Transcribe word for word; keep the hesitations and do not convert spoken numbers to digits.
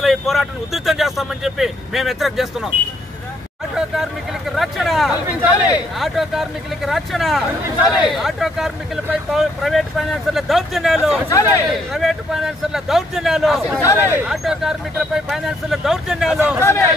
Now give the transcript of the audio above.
ఈ పోరాటాన్ని ఉధృతం చేస్తామని చెప్పి మేము హెచ్చరిక చేస్తున్నాం. ఆటో కార్మికులకి రక్షణ, ఆటో కార్మికులకి రక్షణ, ఆటో కార్మికులపై ప్రైవేట్ ఫైనాన్సర్ల దౌర్జన్యాలు, ప్రైవేట్ ఫైనాన్సర్ల దౌర్జన్యాలు, ఆటో కార్మికులపై ఫైనాన్సర్ల దౌర్జన్యాలు.